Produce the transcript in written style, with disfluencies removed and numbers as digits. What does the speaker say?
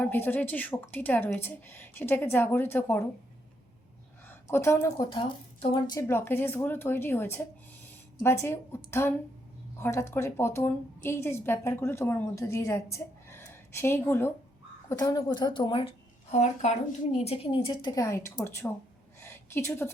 ভেতরের যে শক্তিটা রয়েছে সেটাকে জাগরিত করো। কোথাও না কোথাও তোমার যে ব্লকেজেসগুলো তৈরি হয়েছে বা যে উত্থান, হঠাৎ করে পতন, এই যে ব্যাপারগুলো তোমার মধ্যে দিয়ে যাচ্ছে, সেইগুলো কোথাও না কোথাও তোমার হওয়ার কারণ তুমি নিজেকে নিজের থেকে হাইড করছো। কিছু তো।